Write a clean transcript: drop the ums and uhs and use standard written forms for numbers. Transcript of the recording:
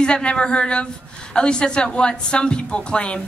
I've never heard of. At least that's what some people claim.